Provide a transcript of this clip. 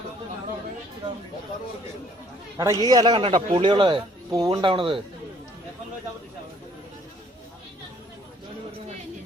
എടാ, ഈ ഇല കണ്ടോ, പുളിയുള്ള പൂവുണ്ടാവണത്.